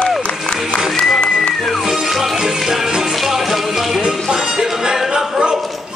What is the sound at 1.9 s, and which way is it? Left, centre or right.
Music, centre.